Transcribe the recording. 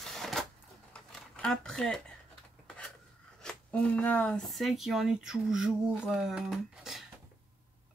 Après, on a celle qui en est toujours.